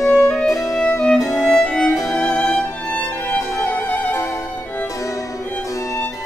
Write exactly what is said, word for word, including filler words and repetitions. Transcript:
(no speech)